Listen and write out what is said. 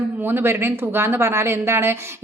മൂന്ന് പേരുടെയും തുക എന്ന് പറഞ്ഞാൽ എന്താണ്?